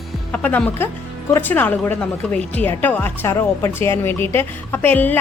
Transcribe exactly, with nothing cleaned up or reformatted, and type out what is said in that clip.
അപ്പം നമുക്ക് കുറച്ച് നാൾ കൂടെ നമുക്ക് വെയിറ്റ് ചെയ്യാം കേട്ടോ, അച്ചാർ ഓപ്പൺ ചെയ്യാൻ വേണ്ടിയിട്ട്. അപ്പോൾ എല്ലാ.